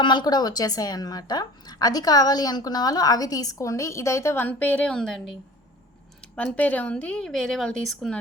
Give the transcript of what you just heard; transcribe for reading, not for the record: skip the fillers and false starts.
కమ్మలు కూడా వచ్చేసాయి అనమాట. అది కావాలి అనుకున్న వాళ్ళు అవి తీసుకోండి. ఇదైతే వన్ పేరే ఉందండి, వన్ పేరే ఉంది, వేరే వాళ్ళు తీసుకున్నారు.